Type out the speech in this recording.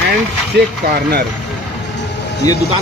Hand shake corner, ये दुकान।